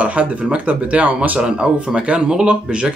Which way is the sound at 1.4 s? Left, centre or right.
Centre.